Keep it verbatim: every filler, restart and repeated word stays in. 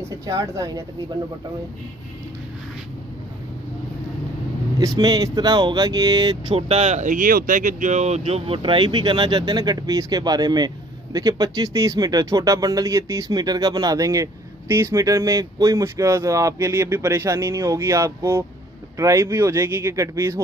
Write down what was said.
से चार डिज़ाइन है तकरीबन दुपट्टों में। इसमें इस तरह होगा कि छोटा ये होता है कि जो जो ट्राई भी करना चाहते हैं ना कट पीस के बारे में, देखिए पच्चीस तीस मीटर छोटा बंडल ये तीस मीटर का बना देंगे। तीस मीटर में कोई मुश्किल आपके लिए भी परेशानी नहीं होगी, आपको ट्राई भी हो जाएगी कि कट पीस।